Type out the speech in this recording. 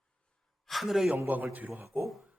하늘의 영광을 뒤로하고